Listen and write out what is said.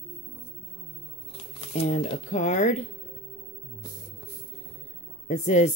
And a card that says,